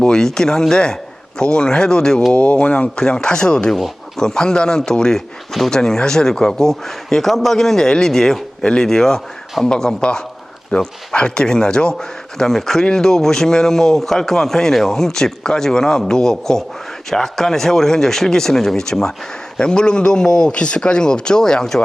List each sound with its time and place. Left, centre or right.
0.0 s speech: centre
2.3 s speech: left